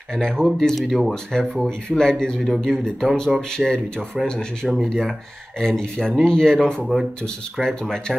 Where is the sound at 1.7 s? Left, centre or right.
Centre.